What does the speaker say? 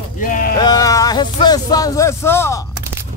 야, 했어, 했어, 안수 했어.